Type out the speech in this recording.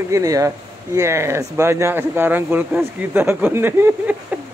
Gini ya. Yes, banyak sekarang kulkas kita kone.